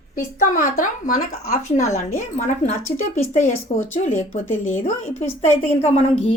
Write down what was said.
పిస్తా మాత్రం మనకు ఆప్షనల్ అండి, మనకు నచ్చితే పిస్తా వేసుకోవచ్చు, లేకపోతే లేదు. ఈ పిస్తా అయితే కనుక మనం ఘీ.